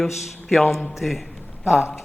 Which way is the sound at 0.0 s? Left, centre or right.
Centre.